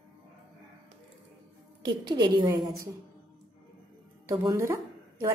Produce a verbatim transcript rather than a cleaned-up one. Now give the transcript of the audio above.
কেকটি ready হয়ে গেছে। তো বন্ধুরা, এবার।